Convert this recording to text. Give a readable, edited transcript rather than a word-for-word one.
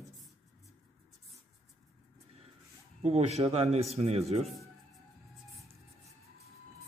Bu boşluğa da anne ismini yazıyor.